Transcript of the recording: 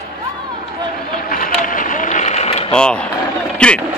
Oh, get in.